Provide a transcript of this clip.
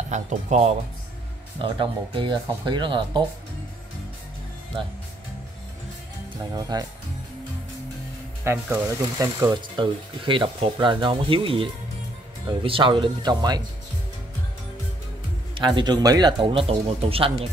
Hàng tồn kho ở trong một cái không khí rất là tốt. Đây, này các bạn thấy tem cờ, nói chung tem cờ từ khi đập hộp ra nó không có thiếu gì, từ phía sau cho đến phía trong máy. Hàng thị trường Mỹ là tụ nó tụ một tụ xanh nha.